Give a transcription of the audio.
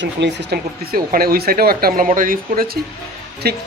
Cooling system করতেছি, ওখানে ওই সাইডেও একটা আমরা মোটর ইউজ করেছি। ঠিক।